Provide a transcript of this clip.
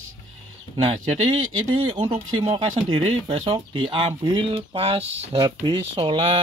Nah, jadi ini untuk si Moka sendiri besok diambil pas habis sholat.